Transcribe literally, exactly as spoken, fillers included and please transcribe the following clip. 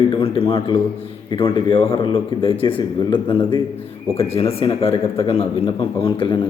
ఇటువంటి మాటలు, ఇటువంటి వ్యవహారాల్లోకి దయచేసి వెళ్ళొద్దన్నది ఒక జనసేన కార్యకర్తగా నా విన్నపం పవన్ కళ్యాణ్.